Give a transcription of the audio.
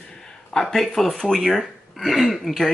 I paid for the full year, okay?